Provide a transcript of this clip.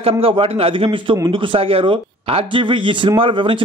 రకంగా వాటిని అధిగమిస్తూ ముందుకు సాగారో ఆర్జీవీ ఈ సినిమాలో వివరించిన.